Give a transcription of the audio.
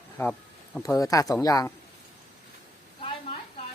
ครับอำเภอท่าสองยาง